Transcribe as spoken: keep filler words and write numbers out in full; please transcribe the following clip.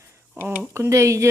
어, 근데 이제.